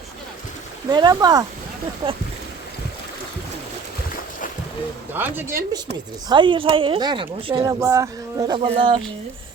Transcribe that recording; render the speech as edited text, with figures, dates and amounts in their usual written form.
Merhaba. Daha önce gelmiş miydiniz? Hayır, hayır. Merhaba, hoş geldiniz. Merhaba. Merhabalar.